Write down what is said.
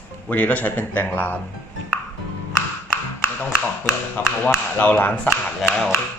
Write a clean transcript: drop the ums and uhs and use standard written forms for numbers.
วันนี้เราใช้เป็นแตงร้าน ไม่ต้องปอกเปลือกนะครับ เพราะว่าเราล้างสะอาดแล้ว